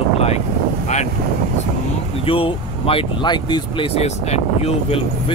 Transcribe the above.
Look like, and you might like these places and you will visit.